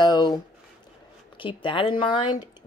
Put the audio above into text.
So keep that in mind.